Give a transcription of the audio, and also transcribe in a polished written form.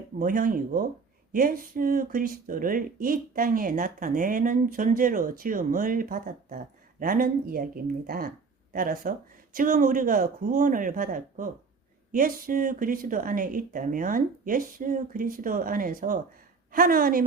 모형이고 예수 그리스도를 이 땅에 나타내는 존재로 지음을 받았다라는 이야기입니다. 따라서 지금 우리가 구원을 받았고 예수 그리스도 안에 있다면 예수 그리스도 안에서 하나님.